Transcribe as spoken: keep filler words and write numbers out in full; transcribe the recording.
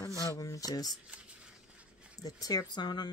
Some of them just, the tips on them.